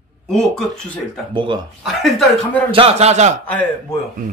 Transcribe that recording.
오, 끝 주세요 일단. 뭐가? 아, 일단 카메라를. 자. 아예 뭐요?